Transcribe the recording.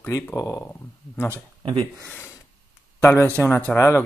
Clip o no sé, en fin. Tal vez sea una chorrada lo